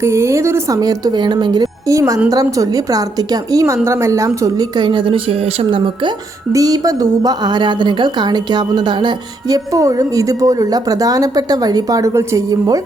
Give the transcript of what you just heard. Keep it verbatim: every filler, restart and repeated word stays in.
ഏതൊരു സമയത്ത് വേണമെങ്കിലും ഈ മന്ത്രം ചൊല്ലി പ്രാർത്ഥിക്കാം. ഈ മന്ത്രമെല്ലാം ചൊല്ലിക്കഴിഞ്ഞതിനു ശേഷം നമുക്ക് ദീപധൂപ ആരാധനകൾ കാണിക്കാവുന്നതാണ്. എപ്പോഴും ഇതുപോലുള്ള പ്രധാനപ്പെട്ട വഴിപാടുകൾ ചെയ്യുമ്പോൾ.